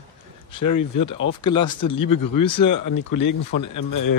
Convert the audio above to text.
Sherry wird aufgelastet. Liebe Grüße an die Kollegen von ML.